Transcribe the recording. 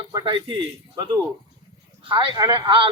બટાઈથી બધું ખાય અને આ.